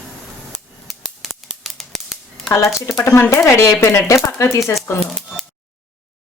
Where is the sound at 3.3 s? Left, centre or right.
Left.